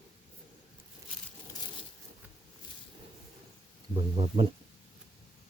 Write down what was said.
เบิ่งว่ามัน